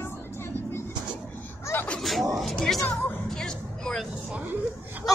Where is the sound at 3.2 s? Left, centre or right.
Centre.